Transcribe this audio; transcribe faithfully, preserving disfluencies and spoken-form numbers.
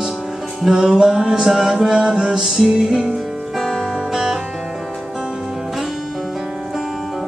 No eyes I'd rather see.